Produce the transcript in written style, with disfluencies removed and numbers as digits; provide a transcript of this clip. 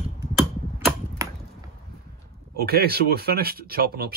Okay, so we've finished chopping up